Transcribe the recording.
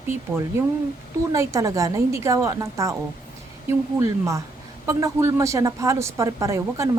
People, yung tunay talaga na hindi gawa ng tao, yung hulma. Pag nahulma siya na halos pare-pareho, wag ka naman.